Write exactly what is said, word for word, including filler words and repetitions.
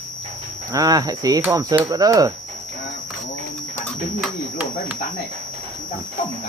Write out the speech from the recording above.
อ่าสีพร้อมเสิร์ฟแล้วเด้อ ครับผมหันดึงนี่โลดไปเหมือนตันเนี่ยดังต้ม.